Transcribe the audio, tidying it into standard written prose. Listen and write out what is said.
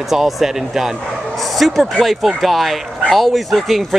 It's all said and done. Super playful guy, always looking for